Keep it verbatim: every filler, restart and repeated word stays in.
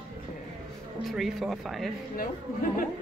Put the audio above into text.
Three, four, five. No?